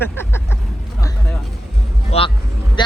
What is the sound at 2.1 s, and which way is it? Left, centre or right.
Speech, centre.